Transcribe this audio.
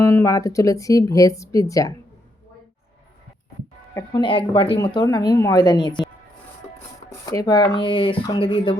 বানাতে চলেছি veg pizza. এখন এক বাটি মতন আমি ময়দা নিয়েছি। এবার আমি এর সঙ্গে দিয়ে দেবো।